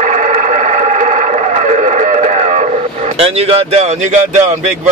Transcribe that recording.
And you got down, big brother.